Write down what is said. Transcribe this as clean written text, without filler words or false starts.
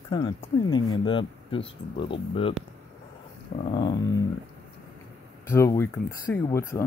Kind of cleaning it up just a little bit, so we can see what's